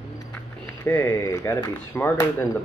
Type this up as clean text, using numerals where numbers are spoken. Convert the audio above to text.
Okay, gotta be smarter than the